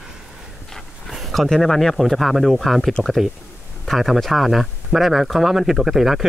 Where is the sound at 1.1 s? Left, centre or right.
Centre.